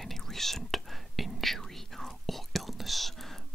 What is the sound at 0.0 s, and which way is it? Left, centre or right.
Whispering, centre.